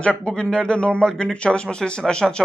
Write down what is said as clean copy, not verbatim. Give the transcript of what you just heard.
Ancak bugünlerde normal günlük çalışma süresini aşan